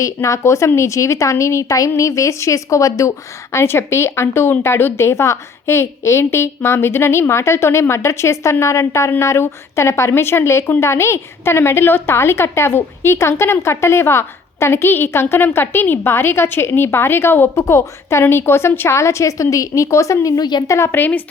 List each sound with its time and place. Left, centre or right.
0.0 s a woman's voice: left
3.5 s a woman's voice: left
20.2 s a woman's voice: left
20.7 s a woman's voice: left